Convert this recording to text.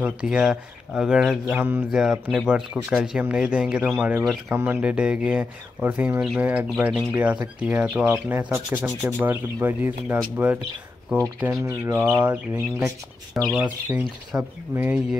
होती है। अगर हम अपने बर्ड्स को कैल्शियम नहीं देंगे तो हमारे बर्ड्स कम अंडे देंगे और फीमेल में एग बाइंडिंग भी आ सकती है। तो आपने सब किस्म के birds, budgies, duck bird, cockatiel, rod, ring, finch सब में ये।